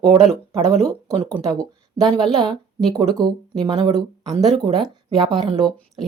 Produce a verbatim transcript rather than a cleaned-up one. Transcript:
ఓడలు, పడవలు కొనుక్కుంటావు. దానివల్ల నీ కొడుకు, నీ మనవడు అందరూ కూడా వ్యాపారంలో.